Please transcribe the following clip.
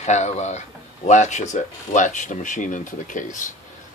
Have latches that latch the machine into the case.